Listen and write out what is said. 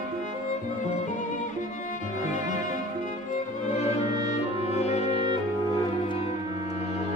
(no speech)